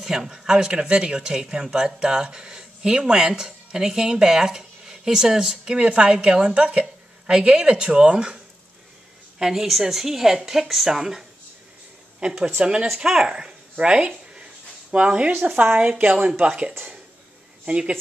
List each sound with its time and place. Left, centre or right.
0.0 s speech: centre
5.8 s a woman's voice: right
9.4 s a woman's voice: centre
12.8 s a woman's voice: centre; by 17.9 s right